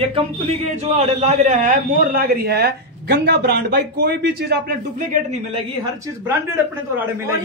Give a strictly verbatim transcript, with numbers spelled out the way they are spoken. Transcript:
ये कंपनी के जो आड़े लाग रहा है, मोहर लाग रही है, गंगा ब्रांड। भाई कोई भी चीज आपने डुप्लीकेट नहीं मिलेगी, हर चीज ब्रांडेड अपने तो आड़े मिलेगी।